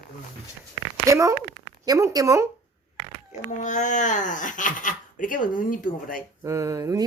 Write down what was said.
깨몽? 깨몽 깨몽? 깨몽아. 우리 깨몽 눈 이쁜 거 보라. 어, 눈이.